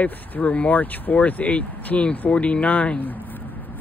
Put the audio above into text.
Through March 4th, 1849.